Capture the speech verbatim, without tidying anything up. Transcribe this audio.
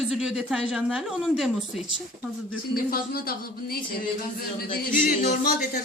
Çözülüyor deterjanlarla, onun demosu için. Hazır dökmeyin. Şimdi Fatma abla bu ne işe yarıyor? Ben böyle Biri normal deterjan.